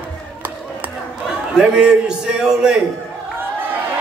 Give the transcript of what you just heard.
Let me hear you say Ole.